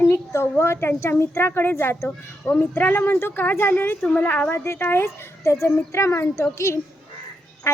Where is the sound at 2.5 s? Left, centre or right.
Left.